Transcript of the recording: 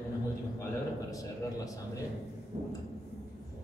Unas últimas palabras para cerrar la asamblea.